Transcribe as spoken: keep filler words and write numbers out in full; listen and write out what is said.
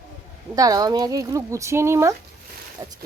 দাঁড়াও, আমি আগে এগুলো গুছিয়ে নিই মা আজকে।